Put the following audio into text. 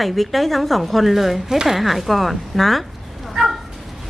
วิกได้ทั้งสองคนเลย ให้แผลหายก่อนนะ